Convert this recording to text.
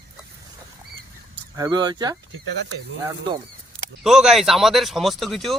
Heavy হয়েছে। ঠিকঠাক আছে একদম। তো গাইস আমাদের সমস্ত কিছু।